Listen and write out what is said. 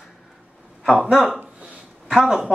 好，那他的话。